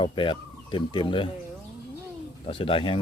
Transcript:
98 เต็มๆ เลย แต่เสียดายแฮง